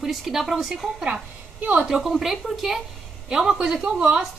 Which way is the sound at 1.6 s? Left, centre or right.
Right.